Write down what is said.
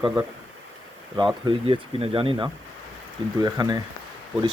রাত হয়ে গিয়েছে কিনা জানি না, কিন্তু এখানে।